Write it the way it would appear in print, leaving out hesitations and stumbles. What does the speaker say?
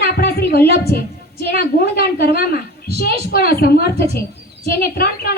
આપણા શ્રી વલ્લભ છે, જેના ગુણગાન કરવામાં શેષ પણ અસમર્થ છે, જેને ત્રણ ત્રણ.